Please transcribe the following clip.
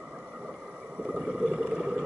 (no speech)